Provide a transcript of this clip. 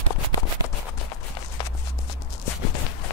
(no speech)